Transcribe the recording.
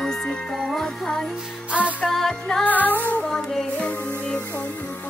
สิกอดไผ อากาศหนาวบ่ได้เห็นมีคน